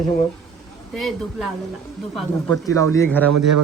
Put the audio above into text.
ते धूप लावलेला, धूप. धूपबत्ती लावली आहे घरामध्ये. हे बघा.